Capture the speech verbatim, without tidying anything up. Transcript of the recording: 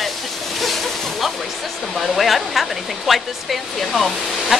It's a lovely system, by the way. I don't have anything quite this fancy at home. I